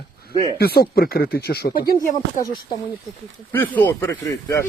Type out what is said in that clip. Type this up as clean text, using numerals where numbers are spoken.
Де? Пісок прикритий чи що то? Пойдемте, я вам покажу, що там вони прикриті. Пісок прикритий, а.